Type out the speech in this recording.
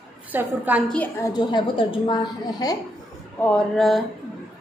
सूरह फुरकान की जो है वो तर्जुमा है और।